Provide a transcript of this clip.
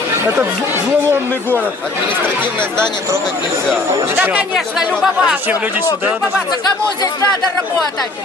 Этот зловонный город. Административное здание трогать нельзя. Да, конечно, любоваться. Зачем люди сюда? Любоваться. Кому здесь надо работать?